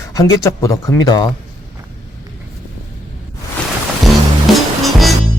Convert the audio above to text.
한 개짝보다 큽니다.